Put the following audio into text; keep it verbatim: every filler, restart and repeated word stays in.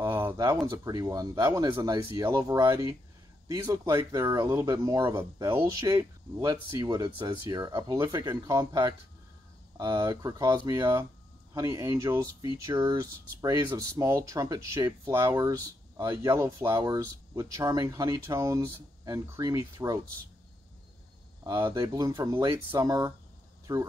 Oh, that one's a pretty one. That one is a nice yellow variety. These look like they're a little bit more of a bell shape. Let's see what it says here. A prolific and compact uh, Crocosmia, Honey Angels features sprays of small trumpet-shaped flowers, uh, yellow flowers with charming honey tones and creamy throats. Uh, they bloom from late summer through